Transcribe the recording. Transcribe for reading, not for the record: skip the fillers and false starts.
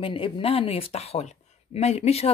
من ابنها انه يفتحه لها، مش.